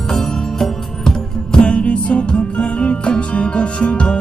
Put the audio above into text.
Her sokak, her köşe başı.